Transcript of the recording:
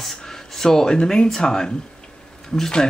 So in the meantime, I'm just making